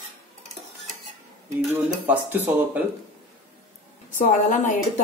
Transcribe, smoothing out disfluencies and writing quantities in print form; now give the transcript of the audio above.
இது வந்து first சொதப்பல். So அதெல்லாம் நான் எடுத்து